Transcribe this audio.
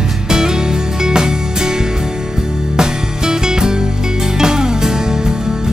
(no speech)